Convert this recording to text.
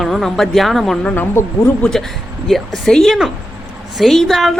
நம்ம தியானம் பண்ணணும், நம்ம குரு பூஜை செய்யணும். செய்தால்.